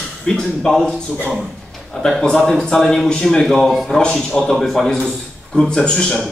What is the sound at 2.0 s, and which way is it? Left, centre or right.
A man's voice, centre.